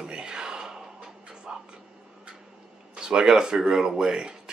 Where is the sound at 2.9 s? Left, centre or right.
Centre.